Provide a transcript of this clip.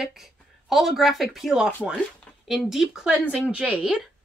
Holographic peel-off one in Deep Cleansing Jade.